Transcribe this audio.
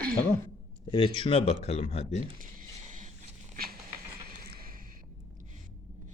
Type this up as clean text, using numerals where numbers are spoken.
Tamam. Evet, şuna bakalım hadi.